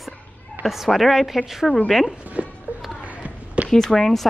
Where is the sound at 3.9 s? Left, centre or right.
Centre.